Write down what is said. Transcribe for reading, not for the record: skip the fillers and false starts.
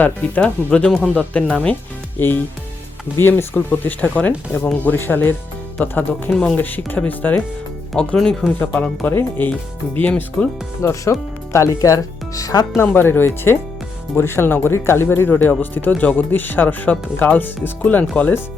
তার পিতা ব্রজমোহন দত্তের নামে এই বিএম স্কুল প্রতিষ্ঠা করেন এবং বরিশালের তথা দক্ষিণবঙ্গের শিক্ষা বিস্তারে অগ্রণী ভূমিকা পালন করে এই বিএম স্কুল। দর্শক, তালিকার 7 নম্বরে রয়েছে বরিশাল নগরীর কালীবাড়ি রোডে অবস্থিত Jagadish Saraswat girls school and college.